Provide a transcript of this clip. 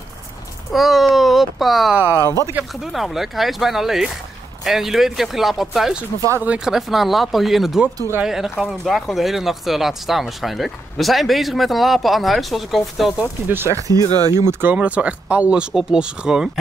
Oh, hoppa. Wat ik heb gedaan namelijk, hij is bijna leeg. En jullie weten, ik heb geen laadpaal thuis. Dus mijn vader en ik gaan even naar een laadpaal hier in het dorp toe rijden. En dan gaan we hem daar gewoon de hele nacht laten staan waarschijnlijk. We zijn bezig met een laadpaal aan huis, zoals ik al verteld had. Die dus echt hier moet komen. Dat zou echt alles oplossen gewoon.